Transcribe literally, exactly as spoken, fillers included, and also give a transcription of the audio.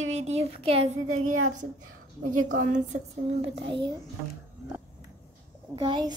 Video कैसी लगी आप सब मुझे कमेंट सेक्शन में बताइएगा गाइस।